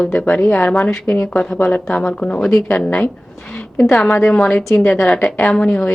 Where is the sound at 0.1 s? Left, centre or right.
Left.